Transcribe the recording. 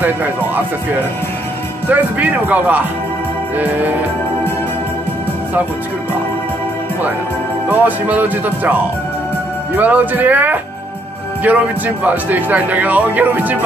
てないぞ、アクセス君。とりあえず B に向かうか。さあこっち来るか。来ないな。よし、今のうちに取っちゃおう。今のうちにゲロビチンパンしていきたいんだけど、ゲロビチンパン。